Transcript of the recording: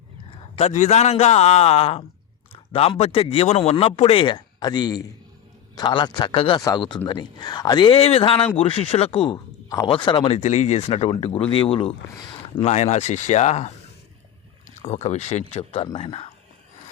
తద్విధానంగా ఆ దాంపత్య జీవనం ఉన్నప్పుడే అది చాలా చక్కగా సాగుతుందని, అదే విధానం గురు శిష్యులకు అవసరమని తెలియజేసినటువంటి గురుదేవులు, నాయనా శిష్య, ఒక విషయం చెప్తాను నాయన.